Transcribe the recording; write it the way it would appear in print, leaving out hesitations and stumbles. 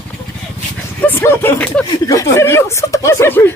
Ikaw talaga. Seryoso. Pasaway.